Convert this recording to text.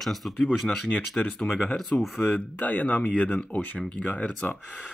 Częstotliwość na szynie 400 MHz daje nam 1,8 GHz.